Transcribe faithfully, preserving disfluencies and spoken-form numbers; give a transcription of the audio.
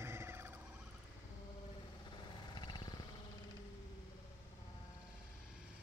(no speech)